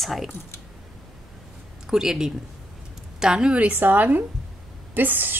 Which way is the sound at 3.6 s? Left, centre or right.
Right.